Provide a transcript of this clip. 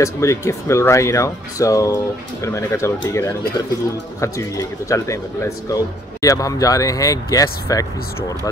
इसको मुझे गिफ्ट मिल रहा है, you know, सो फिर मैंने कहा चलो ठीक है रहने दो, फिर फजूल खर्ची हुई है तो चलते हैं फिर, let's go. अब हम जा रहे हैं gas factory store. बस।